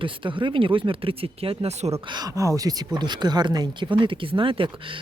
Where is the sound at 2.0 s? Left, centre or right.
Right.